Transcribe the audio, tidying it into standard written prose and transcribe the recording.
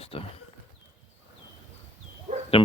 Став.